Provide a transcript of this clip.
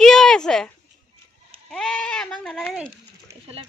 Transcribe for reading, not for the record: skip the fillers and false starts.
কি হৈ আছে? আমাক নালাগে দেই। এইফালে।